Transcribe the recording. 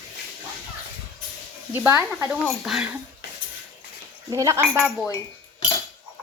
Di ba? Nakadungog ka. Bihilak ang baboy.